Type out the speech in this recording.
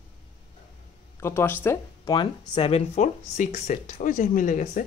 কত আসছে? 0.7468, ওই যে মিলে গেছে।